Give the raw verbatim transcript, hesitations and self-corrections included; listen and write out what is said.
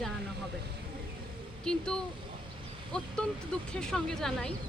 জানানো হবে। কিন্তু অত্যন্ত দুঃখের সঙ্গে জানাই।